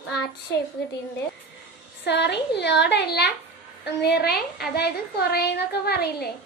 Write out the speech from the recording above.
Art shape കിട്ടിയിട്ടുണ്ട്. Sorry, ലോഡല്ല, നിറയെ, അതായത് കുറേന്നൊക്കെ പറയില്ലേ.